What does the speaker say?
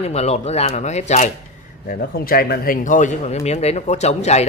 Nhưng mà lột nó ra là nó hết chày, để nó không chày màn hình thôi, chứ còn cái miếng đấy nó có chống chày.